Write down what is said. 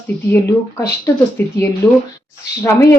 ಸ್ಥಿತಿಯಲ್ಲೂ, ಕಷ್ಟದ ಸ್ಥಿತಿಯಲ್ಲೂ, ಶ್ರಮೆಯ.